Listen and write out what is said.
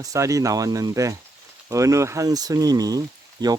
쌀이 나왔는데 어느 한 스님이.